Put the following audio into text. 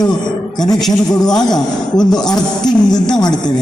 Connection ಕೊಡುವಾಗ ಒಂದು earthing ಅಂತ ಮಾಡ್ತೇವೆ.